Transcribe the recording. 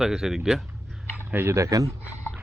গেছে এদিক দিয়ে। এই যে দেখেন।